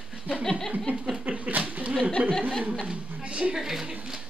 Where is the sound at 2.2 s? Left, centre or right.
Right.